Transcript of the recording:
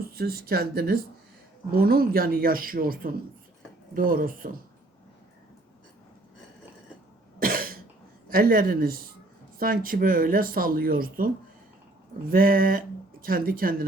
Siz kendiniz bunu yani yaşıyorsunuz. Doğrusu. Elleriniz sanki böyle sallıyorsun ve kendi kendine.